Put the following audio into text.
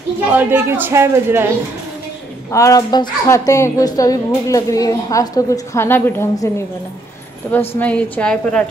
और देखिए 6 बज रहा है और अब बस खाते हैं कुछ, तो अभी भूख लग रही है। आज तो कुछ खाना भी ढंग से नहीं बना, तो बस मैं ये चाय पराठे।